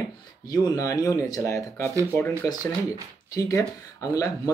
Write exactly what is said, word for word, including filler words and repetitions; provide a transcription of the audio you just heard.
यूनानियों ने चलाया था। काफी इंपॉर्टेंट क्वेश्चन है ये, ठीक है। अगला।